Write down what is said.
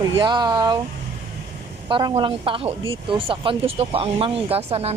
Yaw. Parang walang taho dito. Sa kan gusto ko ang mangga sana.